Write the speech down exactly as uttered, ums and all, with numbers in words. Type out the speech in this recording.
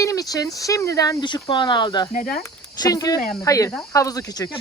Benim için şimdiden düşük puan aldı. Neden? Çünkü Kapısını beğenmedin, hayır, neden? Havuzu küçük.